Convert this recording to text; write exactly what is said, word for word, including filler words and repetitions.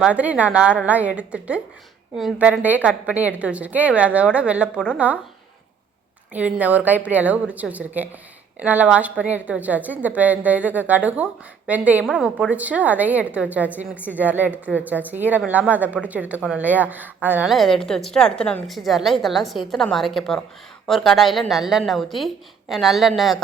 மாதிரி நான் நாரெல்லாம் எடுத்துட்டு பிரண்டையை கட் பண்ணி எடுத்து வச்சுருக்கேன். அதோட வெள்ளைப்பூடும் நான் இந்த ஒரு கைப்பிடி அளவு உரித்து வச்சுருக்கேன். நல்லா வாஷ் பண்ணி எடுத்து வச்சாச்சு. இந்த இந்த இதுக்கு கடுகும் வெந்தயமும் நம்ம பொடிச்சு அதையும் எடுத்து வச்சாச்சு. மிக்சி ஜாரில் எடுத்து வச்சாச்சு. ஈரம் இல்லாமல் அதை பொடிச்சு எடுத்துக்கணும் இல்லையா, அதனால் அதை எடுத்து வச்சுட்டு அடுத்து நம்ம மிக்சி ஜாரில் இதெல்லாம் சேர்த்து நம்ம அரைக்க போகிறோம். ஒரு கடாயில் நல்லெண்ணெய் ஊற்றி நல்லெண்ணெய்.